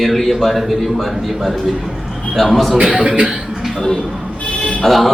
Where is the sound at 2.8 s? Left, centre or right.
Centre.